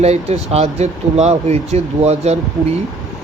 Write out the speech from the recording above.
স্যাটেলাইটের সাহায্যে তোলা হয়েছে 2020।